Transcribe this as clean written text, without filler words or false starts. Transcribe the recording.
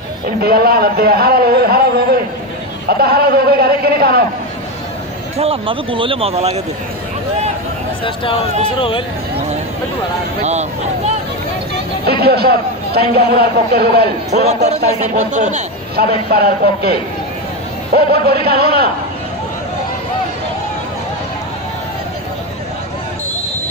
খেলার মাঝে গোল হইলে মজা লাগে তো। চেষ্টা বছর হইল। দ্বিতীয় শট চাঙ্গামুড়ার পক্ষে রুবেল, গোলরক্ষক সাইদি প্রস্তুত সাবেক পাড়ার পক্ষে। ও বড় টানো না।